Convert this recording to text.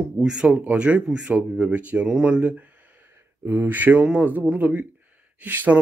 Uysal, acayip uysal bir bebek ya. Normalde şey olmazdı. Bunu da bir hiç tanımadım.